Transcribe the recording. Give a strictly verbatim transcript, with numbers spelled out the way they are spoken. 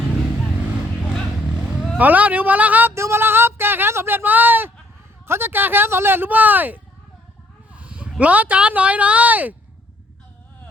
เอาแล้วดิวมาแล้วครับดิวมาแล้วครับ แก้แค้นสำเร็จไหม เขาจะแก้แค้นสำเร็จหรือไม่ รอจานหน่อยนาย